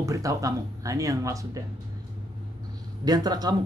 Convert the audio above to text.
Beritahu kamu. Nah, ini yang maksudnya. Di antara kamu.